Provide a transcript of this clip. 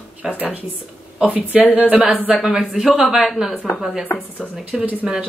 Ich weiß gar nicht, wie es offiziell ist. Wenn man also sagt, man möchte sich hocharbeiten, dann ist man quasi als nächstes Tours and Activities Manager.